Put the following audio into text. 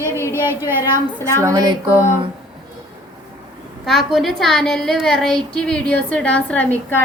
Video ആയിട്ട് വരാം. അസ്സലാമു അലൈക്കും. കാക്കൂന്റെ ചാനലിൽ വെറൈറ്റി വീഡിയോസ് ഇടാൻ ശ്രമിക്കാം.